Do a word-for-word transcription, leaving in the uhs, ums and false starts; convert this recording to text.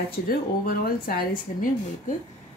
Overall சாரீஸ்லையுமே உங்களுக்கு.